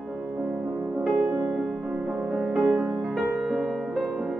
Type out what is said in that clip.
(no speech)